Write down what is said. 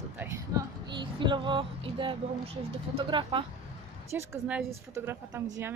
Tutaj. No i chwilowo idę, bo muszę iść do fotografa. Ciężko znaleźć jest fotografa tam, gdzie ja.